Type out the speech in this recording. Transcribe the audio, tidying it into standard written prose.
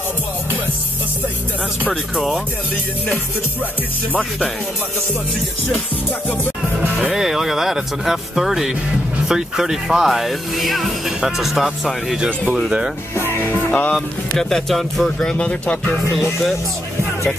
That's pretty cool. Mustang. Hey, look at that. It's an F30 335. That's a stop sign he just blew there. Got that done for grandmother. Talked to her for a little bit. Got